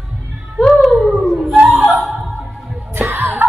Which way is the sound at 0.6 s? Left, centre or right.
Centre.